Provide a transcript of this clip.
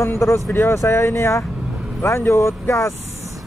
Terus video saya ini ya. Lanjut gas.